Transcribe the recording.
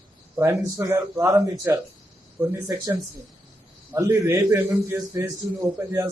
Prime minister గారు ప్రారంభించారు కొన్ని సెక్షన్స్ ని. మళ్ళీ రేపు ఎంఎంటీఎస్ ఫేజ్ 2ని ఓపెన్ చేయాల్సిన.